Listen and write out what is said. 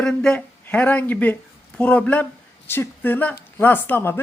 Herhangi bir problem çıktığına rastlamadık.